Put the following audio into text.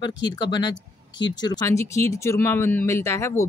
पर खीर का बना खीर चूरमा, हाँ जी खीर चूरमा मिलता है वो।